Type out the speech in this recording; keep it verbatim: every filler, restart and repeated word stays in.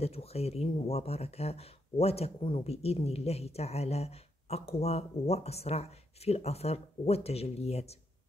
خير وبركة، وتكون بإذن الله تعالى أقوى وأسرع في الأثر والتجليات.